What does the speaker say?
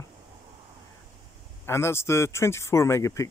And that's the 24 megapixel.